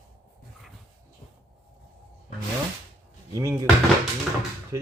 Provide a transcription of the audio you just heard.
아니요. 이민규.